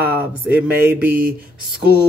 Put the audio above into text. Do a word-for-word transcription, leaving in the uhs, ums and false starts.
It may be school.